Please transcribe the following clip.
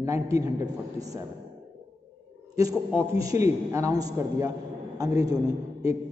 1947, जिसको officially announce कर दिया अंग्रेजों ने एक।